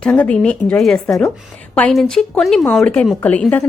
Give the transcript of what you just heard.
ఇష్టంగా దీన్ని ఎంజాయ్ చేస్తారు. పైనుంచి కొన్ని మామిడికాయ ముక్కలు, ఇందాక.